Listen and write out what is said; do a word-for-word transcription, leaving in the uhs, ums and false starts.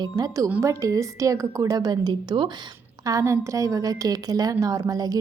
ಕೇಕ್ನ. ತುಂಬ ಟೇಸ್ಟಿಯಾಗೂ ಕೂಡ ಬಂದಿತ್ತು. ಆನಂತರ ಇವಾಗ ಕೇಕೆಲ್ಲ ನಾರ್ಮಲಾಗಿ.